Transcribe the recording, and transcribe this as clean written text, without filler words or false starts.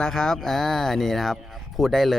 นะครับนี่นะครับพูดได้เลย